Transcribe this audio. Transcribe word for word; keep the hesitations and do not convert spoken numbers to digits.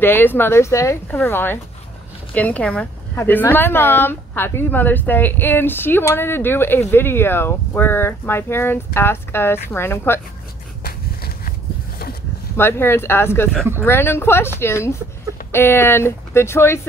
Today is Mother's Day. Come here, Mommy. Get in the camera. Happy This is my Day. Mom. Happy Mother's Day. And she wanted to do a video where my parents ask us random questions. My parents ask us random questions, and the choice.